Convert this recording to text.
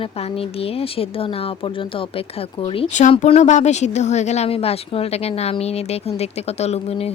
পানি দিয়ে সেদ্ধ না হওয়া পর্যন্ত অপেক্ষা করি। সম্পূর্ণভাবে সিদ্ধ হয়ে গেলে আমি বাঁশকরলটাকে নামিয়ে নিই। দেখুন দেখতে কত লোভনীয়।